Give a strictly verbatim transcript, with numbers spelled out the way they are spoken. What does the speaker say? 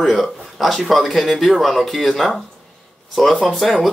Now she probably can't even be around no kids now. So that's what I'm saying. What